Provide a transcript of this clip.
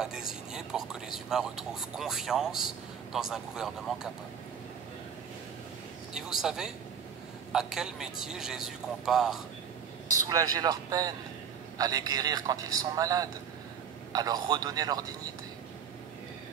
Désigné pour que les humains retrouvent confiance dans un gouvernement capable. Et vous savez à quel métier Jésus compare soulager leur peine, à les guérir quand ils sont malades, à leur redonner leur dignité?